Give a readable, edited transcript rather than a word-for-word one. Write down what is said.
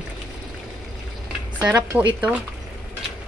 Sarap po ito.